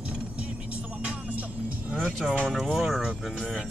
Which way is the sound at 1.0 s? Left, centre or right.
Right.